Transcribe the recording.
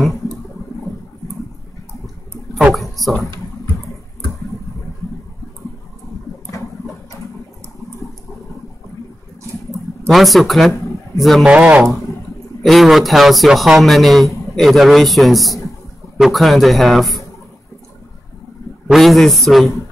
Okay, sorry. Once you collect them all, it will tell you how many iterations you currently have with these three.